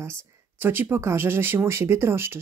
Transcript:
Co ci pokaże, że się o siebie troszczysz?